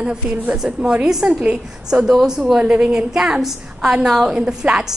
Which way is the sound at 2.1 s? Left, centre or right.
Centre.